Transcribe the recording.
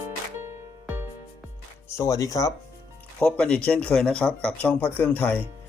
สวัสดีครับ พบกันอีกเช่นเคยนะครับ กับช่องพระเครื่องไทย